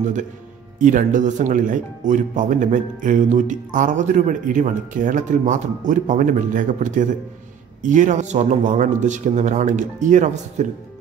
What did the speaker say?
ഈ 2 ദിവസങ്ങളിലായി ഒരു പവന്റെ മേൽ 760 രൂപയുടെ ഇടിവാണ് കേരളത്തിൽ മാത്രം ഒരു പവന്റെ മേൽ രേഖപ്പെടുത്തിയത്. ഈ ഒരു സ്വർണം വാങ്ങാൻ ഉദ്ദേശിക്കുന്നവരാണെങ്കിൽ ഈ ഒരു അവസരത്തിൽ.